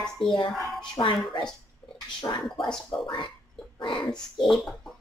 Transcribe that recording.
That's the Shrine Quest for landscape.